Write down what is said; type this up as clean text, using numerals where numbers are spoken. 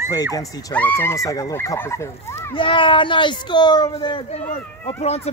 Play against each other. It's almost like a little couple therapy. Yeah, nice score over there. Good work. I'll put on some.